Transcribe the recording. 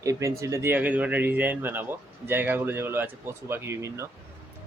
এই পেন্সিলটা দিয়ে আগে দু একটা ডিজাইন বানাবো, জায়গাগুলো যেগুলো আছে, পশু পাখি বিভিন্ন।